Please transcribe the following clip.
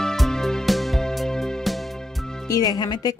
Y déjame te